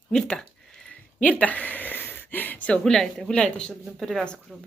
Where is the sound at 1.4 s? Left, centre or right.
Left.